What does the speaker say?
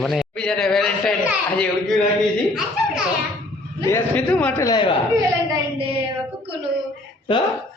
મને બીજાને વેલેન્ટાઇન આજે ઉજવી નાખી છે. બે સ્મિતુ માટે લાવ્યા. Valentine day કુકુનું. તો.